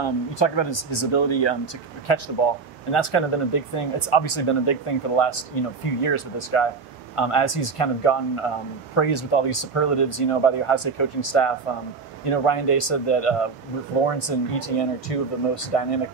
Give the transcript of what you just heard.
You talk about his ability to catch the ball, and that's kind of been a big thing. It's obviously been a big thing for the last few years with this guy, as he's kind of gotten praised with all these superlatives, by the Ohio State coaching staff. Ryan Day said that Lawrence and Etienne are two of the most dynamic